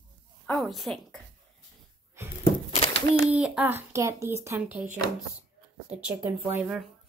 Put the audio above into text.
Oh, I think. We get these Temptations, the chicken flavor.